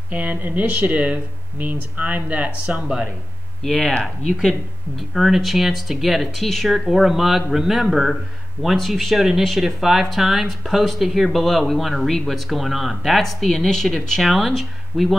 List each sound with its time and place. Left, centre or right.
0.1 s speech: right
2.6 s speech: right
3.6 s speech: centre